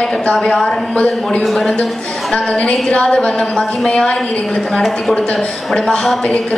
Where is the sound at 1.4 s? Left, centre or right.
Centre.